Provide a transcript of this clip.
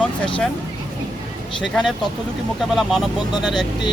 session, সেখানে তথ্য ঝুঁকি মোকাবেলা মানববন্ধনের একটি